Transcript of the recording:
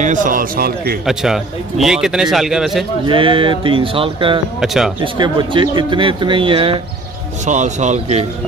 हैं साल साल के। अच्छा, ये कितने साल का है वैसे? ये 3 साल का है। अच्छा। इसके बच्चे इतने इतने ही हैं साल साल के।